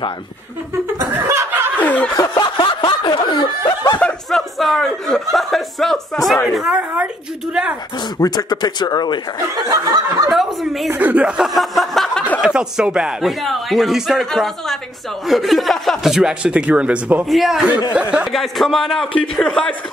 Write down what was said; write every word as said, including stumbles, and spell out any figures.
Time. I'm so sorry. I'm so sorry. Wait, how, how did you do that? We took the picture earlier. That was amazing. Yeah. I felt so bad. I know, I know. When he started crying. I was also laughing so hard. Did you actually think you were invisible? Yeah. Guys, come on out. Keep your eyes closed.